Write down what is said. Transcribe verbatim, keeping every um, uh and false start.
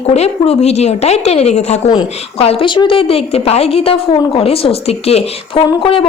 করে পুরো ভিডিওটাই টেনে দেখতে থাকুন। গল্পের শুরুতেই দেখতে পাই গীতা ফোন করে স্বস্তিককে। ফোন করে।